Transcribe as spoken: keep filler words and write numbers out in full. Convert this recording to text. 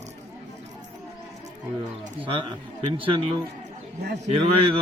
స- పెన్షన్లు ఇరవై ఐదు.